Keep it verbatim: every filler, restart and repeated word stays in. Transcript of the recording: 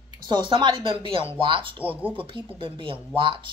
So somebody been being watched, or a group of people been being watched.